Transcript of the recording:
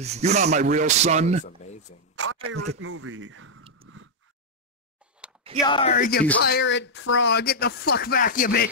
You're not my real son. That's amazing. Pirate movie. Yar, you pirate frog! Get the fuck back, you bitch!